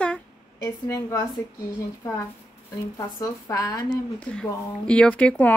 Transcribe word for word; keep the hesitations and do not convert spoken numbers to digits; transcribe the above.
Esse negócio aqui, gente, pra limpar sofá, né? Muito bom. E eu fiquei com